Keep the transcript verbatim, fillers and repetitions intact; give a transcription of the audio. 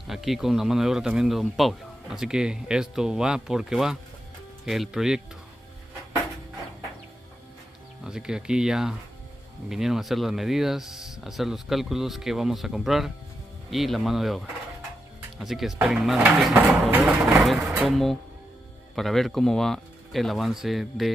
Aquí con la mano de obra también de don Pablo. Así que esto va porque va el proyecto. Así que aquí ya vinieron a hacer las medidas, a hacer los cálculos que vamos a comprar y la mano de obra. Así que esperen más noticias, por favor, para ver cómo, para ver cómo va el avance de